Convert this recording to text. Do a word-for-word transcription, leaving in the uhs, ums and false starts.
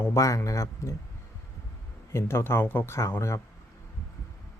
บ้างนะครับเนี่ย เห็นเทาๆขาวๆนะครับ